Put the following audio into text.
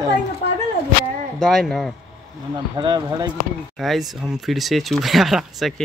पागल हो गया है। दाई ना। गाइस हम फिर से चुपे आ सके।